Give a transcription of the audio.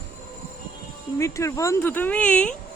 মিঠুর বন্ধু তুমি?